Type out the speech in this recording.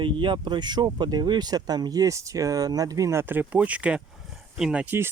Я пройшов, подивився, там є на 2-3 почки і на тій.